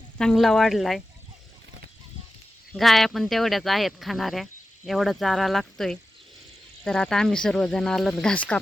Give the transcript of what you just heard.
चांगला वाढलाय. गाया पण तेवढ्याच आहेत खाणाऱ्या, एवढा चारा लागतोय. तर आता आम्ही सर्वजण आलो घास काप.